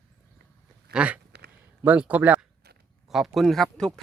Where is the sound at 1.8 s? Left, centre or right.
Right.